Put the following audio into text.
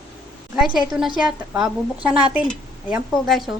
Guys, ito na siya. Bubuksan natin. Ayan po guys, oh.